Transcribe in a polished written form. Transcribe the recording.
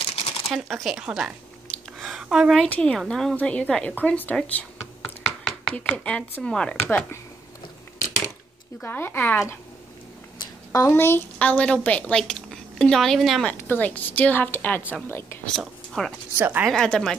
Okay, hold on. Alrighty, now that you got your cornstarch, you can add some water, but you gotta add only a little bit, like not even that much, but like still have to add some, like, so hold on. So I add my